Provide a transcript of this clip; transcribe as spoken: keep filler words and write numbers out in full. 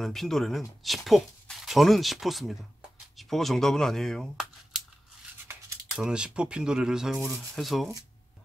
핀도레는 십 호. 저는 십 호 씁니다. 십 호가 정답은 아니에요. 저는 십 호 핀도레를 사용을 해서.